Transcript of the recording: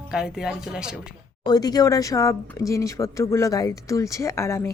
গাড়িতে গাড়ি চলে আসছে, উঠি। ওইদিকে ওরা সব জিনিসপত্রগুলো গাড়িতে তুলছে আর আমি।